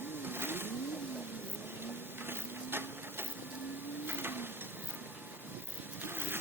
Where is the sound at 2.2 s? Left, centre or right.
Right.